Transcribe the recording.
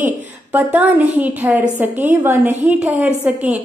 पता नहीं ठहर सके व नहीं ठहर सके।